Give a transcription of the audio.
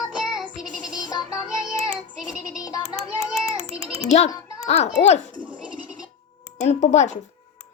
Як? А, ось! Я не побачив.